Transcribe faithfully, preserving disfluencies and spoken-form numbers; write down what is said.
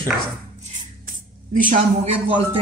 Diciamo che a volte.